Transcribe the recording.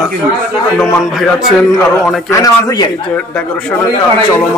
নোমান ভাই আছেন, আরো অনেকে। এই যে ডেকোরেশনের কাজ চলমান।